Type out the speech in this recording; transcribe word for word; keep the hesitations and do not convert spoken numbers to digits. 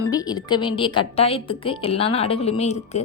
நம்பி இருக்க வேண்டிய கட்டாயத்துக்கு எல்லா நாடுகளுமே இருக்குது.